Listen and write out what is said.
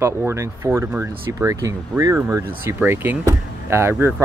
Warning, forward emergency braking, rear emergency braking, rear